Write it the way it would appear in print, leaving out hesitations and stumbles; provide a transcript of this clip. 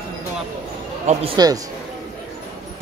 Go up. Up the stairs.